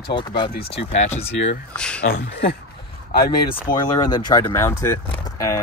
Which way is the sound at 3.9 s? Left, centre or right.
Centre.